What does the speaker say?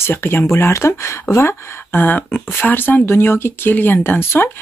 Qilgan bo'lardim va farzand dunyoga kelgandan so'ng.